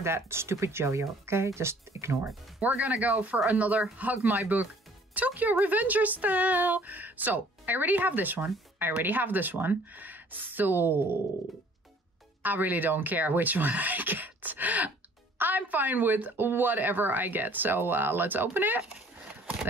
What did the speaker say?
That stupid yo-yo, okay? Just ignore it. We're gonna go for another Hug My Book Tokyo Revenger style. So I already have this one. I already have this one. So I really don't care which one I get. I'm fine with whatever I get. So let's open it.